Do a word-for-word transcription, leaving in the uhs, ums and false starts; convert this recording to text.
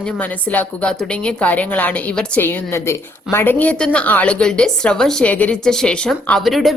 മനസ്സിലാക്കുക തുടങ്ങിയ കാര്യങ്ങളാണ് ഇവർ ചെയ്യുന്നത്. മടങ്ങിയെത്തുന്ന ആളുകളുടെ സ്രവം ശേഖരിച്ച ശേഷം അവരുടെ.